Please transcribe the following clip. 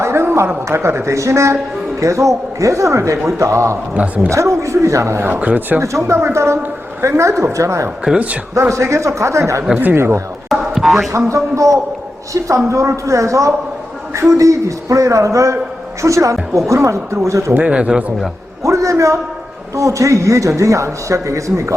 이런 말은 못할 것 같아요. 대신에 계속 개선을 되고 있다. 맞습니다. 새로운 기술이잖아요. 그렇죠. 근데 정답을 일단은 백라이트가 없잖아요. 그렇죠. 그 다음에 세계에서 가장 얇은 FTB고. TV잖아요. 이제 삼성도 13조를 투자해서 QD 디스플레이라는 걸 출시를 한, 뭐 그런 말씀 들어보셨죠? 네네, 들었습니다. 그래 되면 또 제2의 전쟁이 안 시작되겠습니까?